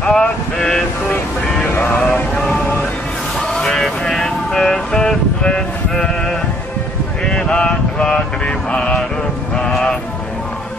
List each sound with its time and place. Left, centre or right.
0.0 s vehicle: centre
1.8 s vehicle: left
7.2 s mantra: centre
9.6 s a sound: centre